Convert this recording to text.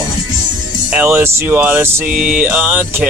LSU Odyssey Oddcast.